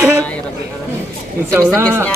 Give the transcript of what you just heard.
Insya Allah.